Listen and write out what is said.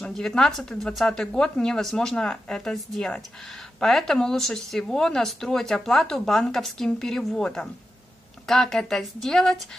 19-20 год невозможно это сделать. Поэтому лучше всего настроить оплату банковским переводом. Как это сделать?